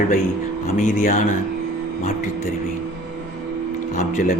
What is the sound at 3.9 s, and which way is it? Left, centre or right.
Speech, left.